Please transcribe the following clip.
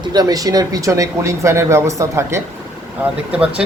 প্রতিটা মেশিনের পিছনে কুলিং ফ্যানের ব্যবস্থা থাকে, দেখতে পাচ্ছেন।